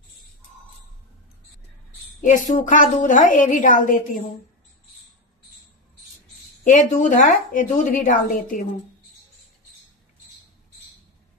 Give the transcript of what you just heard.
ये सूखा दूध है, ये भी डाल देती हूँ। ये दूध है, ये दूध भी डाल देती हूँ।